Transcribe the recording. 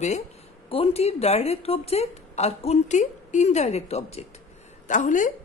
কোনটি direct object আর কোনটি indirect object. তাহলে।